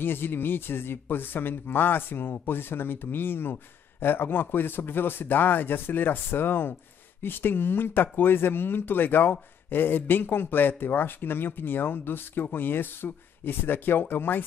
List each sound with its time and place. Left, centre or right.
0.0 s speech: left